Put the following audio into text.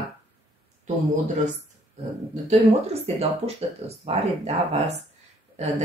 Tu mudrost, da toj mudrosti dopuštate u stvari da